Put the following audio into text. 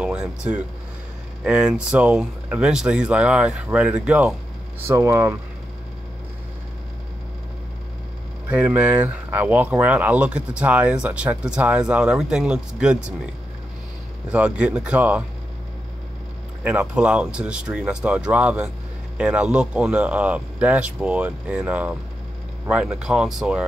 With him too. And so eventually he's like, all right, ready to go. So pay the man. I walk around, I look at the tires, I check the tires out. Everything looks good to me. So I get in the car and I pull out into the street and I start driving, and I look on the dashboard and right in the console.